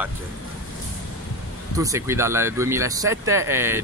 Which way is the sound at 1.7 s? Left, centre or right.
Centre.